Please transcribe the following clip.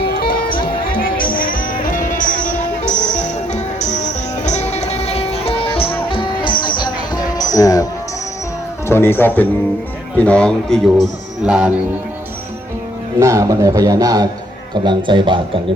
ช่วงนี้ก็เป็นพี่น้องที่อยู่ลาน หน้าบันไดพญานาคกำลังใส่บาตรกันอยู่